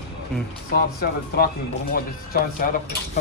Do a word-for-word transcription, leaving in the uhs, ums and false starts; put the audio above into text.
مم. صار سعر ال track البرمودا كان سعره.